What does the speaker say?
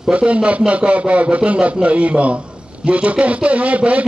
वतन अपना काबा, वतन अपना ईमान। ये जो कहते हैं।